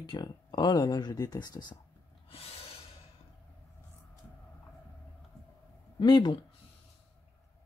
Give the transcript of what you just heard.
Oh là là, je déteste ça. Mais bon.